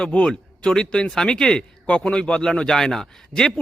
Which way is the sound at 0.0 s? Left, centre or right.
Left.